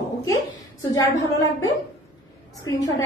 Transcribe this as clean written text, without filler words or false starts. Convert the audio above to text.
ওকে, so যার ভালো লাগবে স্ক্রিনশট।